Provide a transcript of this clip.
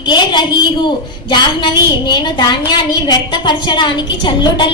రహీ who. Jahnavi, నేను ధాన్యాన్ని వ్యక్తపరచడానికి చల్లుట.